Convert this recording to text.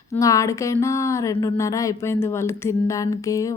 ఇంకా ఆడికైనా 2:30 అయిపోయింది వాళ్ళు తినడానికి.